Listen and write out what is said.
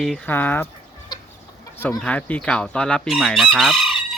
ดีครับ ส่งท้ายปีเก่าต้อนรับปีใหม่นะครับ